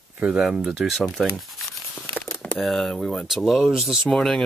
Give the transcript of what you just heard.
For them to do something. And we went to Lowe's this morning.